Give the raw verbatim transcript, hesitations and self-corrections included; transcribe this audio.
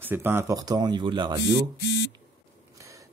C'est pas important au niveau de la radio.